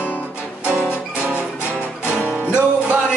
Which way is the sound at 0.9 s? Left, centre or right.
Right.